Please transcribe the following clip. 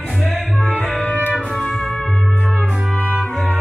Sentimientos.